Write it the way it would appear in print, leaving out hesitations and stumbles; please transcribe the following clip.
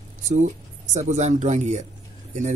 So suppose I am drawing here.